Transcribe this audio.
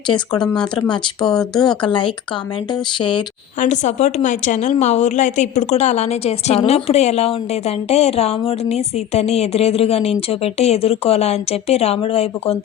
చేసుకోవడం మాత్రం మర్చిపోవద్దు. ఒక like, comment, share and support my channel. మా ఊర్లో అయితే ఇప్పుడు కూడా అలానే చేస్తారు. చిన్నప్పుడు ఎలా ఉండేదంటే రాముడిని సీతని ఎదురెదురుగా నించోబెట్టి ఎదుర్కోవాలా అని చెప్పి రాముడి వైపు కొంత.